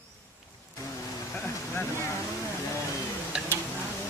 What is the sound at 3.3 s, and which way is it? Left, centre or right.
Tick-tock, centre.